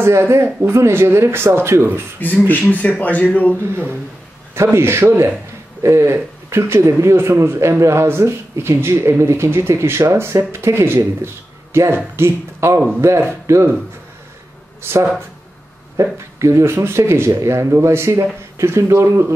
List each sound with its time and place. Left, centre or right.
0.0 s a man's voice: right
2.1 s speech: left
4.7 s a man's voice: right
14.8 s speech: right
16.0 s a man's voice: right